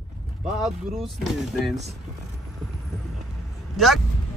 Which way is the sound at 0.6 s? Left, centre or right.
Centre.